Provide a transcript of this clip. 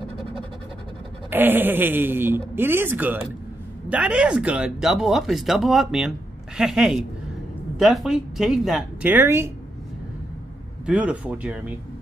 Hey, it is good. That is good. Double up is double up, man. Hey, definitely take that, Terry. Beautiful, Jeremy.